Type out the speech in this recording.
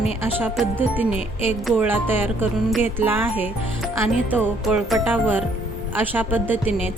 मी अशा पद्धतीने एक गोळा तयार करून घेतला आहे आणि तो पोळपाटावर अशा पद्धतीने.